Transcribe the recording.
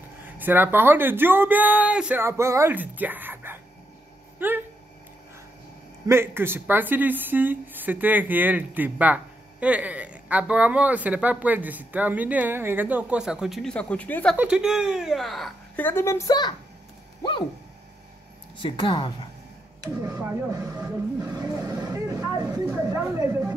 C'est la parole de Dieu ou bien c'est la parole du diable? Mais que se passe-t-il ici? C'est un réel débat. Et apparemment, ce n'est pas prêt de se terminer. Hein. Regardez encore, ça continue, ça continue, ça continue. Regardez même ça. Waouh! C'est grave. Des païens, des. Il a dit que dans les églises.